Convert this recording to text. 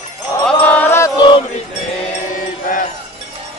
A Balaton vizébe.